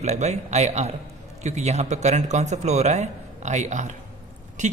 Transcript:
By IR, क्योंकि यहाँ पे करंट कौन सा फ्लो हो रहा है, IR। ठीक।